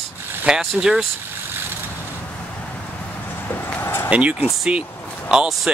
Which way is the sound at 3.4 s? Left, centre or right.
Left.